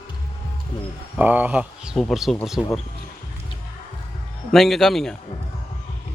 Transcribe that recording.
ஆஹா, super super super. நான் இங்கே காமிங்க.